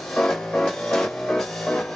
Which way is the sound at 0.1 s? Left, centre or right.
Centre.